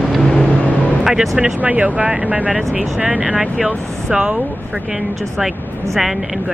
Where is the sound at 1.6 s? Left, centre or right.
Right.